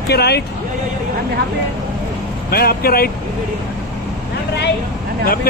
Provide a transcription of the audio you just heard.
आपके राइट, मैं आपके राइट, आपके।